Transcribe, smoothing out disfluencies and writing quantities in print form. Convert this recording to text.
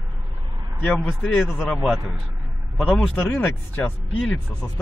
тем быстрее ты зарабатываешь. Потому что рынок сейчас пилится со